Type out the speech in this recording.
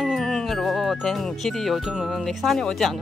으로 된 길이 요즘은 산에 오지 않으면.